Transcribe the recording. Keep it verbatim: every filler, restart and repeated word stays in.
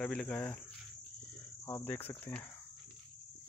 भी लगाया है, आप देख सकते हैं।